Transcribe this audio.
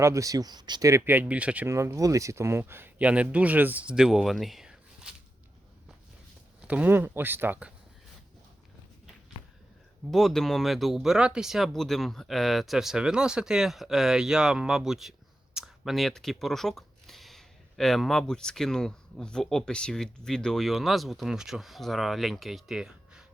Градусів 4-5 більше, ніж на вулиці, тому я не дуже здивований. Тому ось так. Будемо ми доубиратися, будемо це все виносити. Я, мабуть, в мене є такий порошок. Мабуть, скину в описі від відео його назву, тому що зараз лянька йти.